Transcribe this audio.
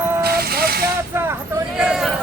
भावत्याचा.